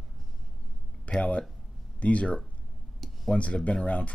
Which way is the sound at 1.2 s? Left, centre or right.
Left.